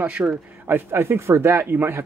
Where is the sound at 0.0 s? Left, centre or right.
Centre.